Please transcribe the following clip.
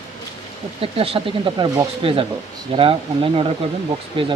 প্রত্যেকটার সাথে কিন্তু আপনারা বক্স পেয়ে যাবেন। যারা অনলাইন অর্ডার করবেন বক্স পেয়ে যাবেন।